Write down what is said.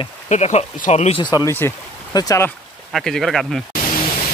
ତ ଦେଖ, ସରଲୁଛେ, ସରଲୁଛେ। ତ ଚାଲ, ଆଗକେ ଯାଇକରି ଗାଧମୁ।